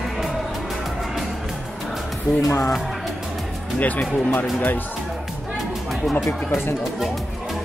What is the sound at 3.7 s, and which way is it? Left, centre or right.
Speech, left.